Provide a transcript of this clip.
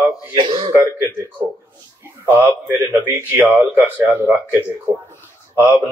आप ये करके देखो, आप मेरे नबी की आल का ख्याल रख के देखो, आप।